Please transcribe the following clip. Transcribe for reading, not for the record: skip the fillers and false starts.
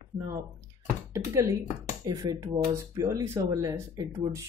Now, typically, if it was purely serverless, it would